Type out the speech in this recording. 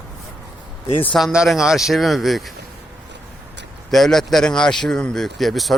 İnsanların arşivi mi büyük? Devletlerin arşivi mi büyük diye bir soru.